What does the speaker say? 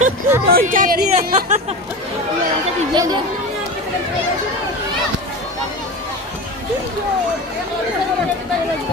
Loncat dia. Iya, loncat di ya.